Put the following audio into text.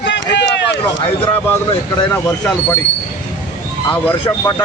హైదరాబాద్లో ఎక్కడైనా వర్షాలు పడి ఆ వర్షం పడ్డ.